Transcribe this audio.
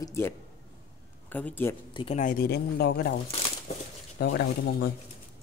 Vít dẹp, cái vít dẹp thì cái này thì để em đo cái đầu cho mọi người.